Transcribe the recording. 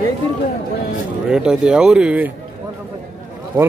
Rate అయితే ఎవరు ఇవి?